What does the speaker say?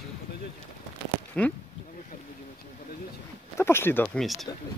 М? Да пошли, да, вместе.